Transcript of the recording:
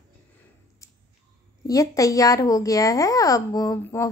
ये तैयार हो गया है। अब।